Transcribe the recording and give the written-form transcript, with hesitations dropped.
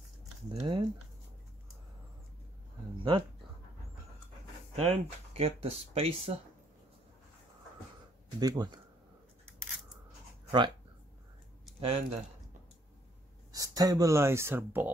Then a nut. Then get the spacer, the big one. Right. And the stabilizer ball.